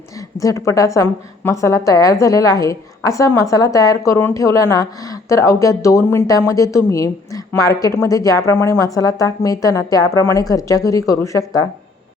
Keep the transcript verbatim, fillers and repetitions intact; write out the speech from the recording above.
झटपट असा मसाला तयार झालेला आहे. असा मसाला तयार करून ठेवला ना तर अवघ्या दोन मिनटामध्ये तुम्ही मार्केटमध्ये ज्याप्रमाणे मसाला ताक मिळतं ना त्याप्रमाणे घरच्या घरी करू शकता.